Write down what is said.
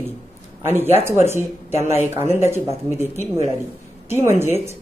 आणि याच वर्षी त्यांना एक आनंदाची बातमी देखील मिळाली, ती म्हणजेच.